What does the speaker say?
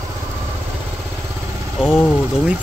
어우, 너무.